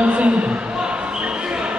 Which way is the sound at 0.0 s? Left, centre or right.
Right.